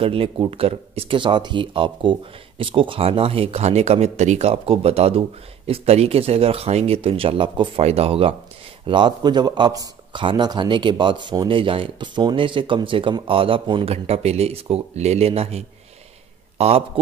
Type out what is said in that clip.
कर लें कूट कर। इसके साथ ही आपको इसको खाना है। खाने का मैं तरीका आपको बता दूं, इस तरीके से अगर खाएंगे तो इंशाअल्लाह आपको फ़ायदा होगा। रात को जब आप खाना खाने के बाद सोने जाएं तो सोने से कम से कम आधा पौन घंटा पहले इसको ले लेना है आपको।